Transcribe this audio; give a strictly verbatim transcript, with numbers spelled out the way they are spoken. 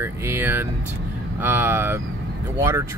And uh, water.